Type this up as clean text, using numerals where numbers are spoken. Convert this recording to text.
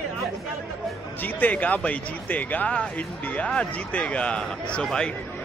जीतेगा भाई, जीतेगा, इंडिया जीतेगा। सो भाई।